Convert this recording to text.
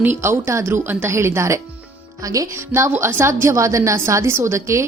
Out ಆದ್ರು ಅಂತ ಹೇಳಿದ್ದಾರೆ. ಹಾಗೆ ನಾವು ಅಸಾಧ್ಯವಾದನ್ನ ಸಾಧಿಸೋದಕ್ಕೆ.